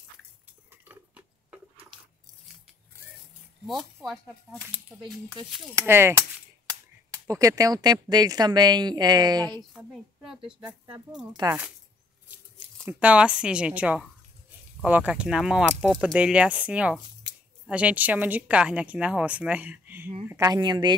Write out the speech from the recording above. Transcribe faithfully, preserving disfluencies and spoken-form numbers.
Mofou, acho que é por causa também de muita chuva. É. Porque tem o tempo dele também. É... Isso também. Pronto, esse daqui tá bom. Tá. Então, assim, gente, ó. Coloca aqui na mão, a polpa dele é assim, ó. A gente chama de carne aqui na roça, né? Uhum. A carninha dele.